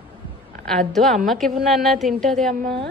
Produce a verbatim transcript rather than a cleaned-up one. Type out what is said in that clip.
అద్దు అమ్మకి ఇవ్వు నాన్న, తింటుంది అమ్మ.